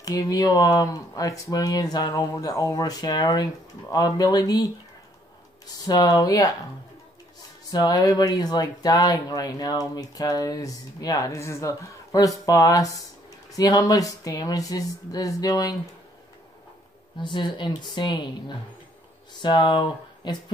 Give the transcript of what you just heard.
Give you experience on over the oversharing ability. So yeah. So everybody's like dying right now because yeah, this is the first boss. See how much damage this is doing? This is insane. So it's